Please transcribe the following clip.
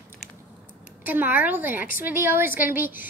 Tomorrow, the next video is going to be